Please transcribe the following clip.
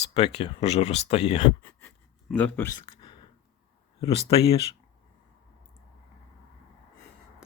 Спеки вже розтає. Да, персик? Розтаєш?